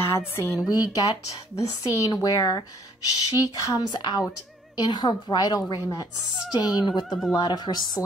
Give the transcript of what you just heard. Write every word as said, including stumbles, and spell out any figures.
Mad scene. We get the scene where she comes out in her bridal raiment, stained with the blood of her slain.